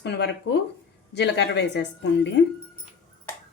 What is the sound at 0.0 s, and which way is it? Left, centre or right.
A woman's voice, left.